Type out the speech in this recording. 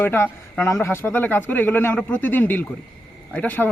এটা কারণ আমরা হাসপাতালে কাজ করি, এগুলো নিয়ে আমরা প্রতিদিন ডিল করি, এটা স্বাভাবিক।